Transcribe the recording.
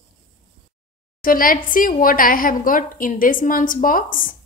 So let's see what I have got in this month's box.